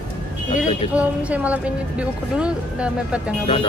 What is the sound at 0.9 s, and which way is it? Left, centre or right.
Speech, centre.